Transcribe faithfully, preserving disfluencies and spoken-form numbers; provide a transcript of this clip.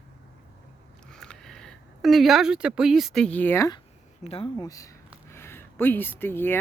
Вони в'яжуться, поїсти є. Да, ось. Поїсти є.